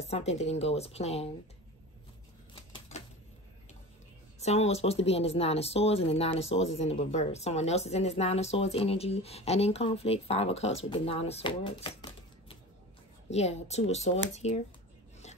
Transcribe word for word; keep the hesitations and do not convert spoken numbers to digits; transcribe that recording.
Something didn't go as planned. Someone was supposed to be in this Nine of Swords, and the Nine of Swords is in the reverse. Someone else is in this Nine of Swords energy and in conflict. Five of Cups with the Nine of Swords. Yeah, Two of Swords here.